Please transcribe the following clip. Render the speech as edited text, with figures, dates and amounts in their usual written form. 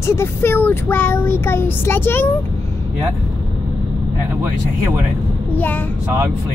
To the field where we go sledging. Yeah. And what, it's a hill, isn't it? Yeah. So hopefully.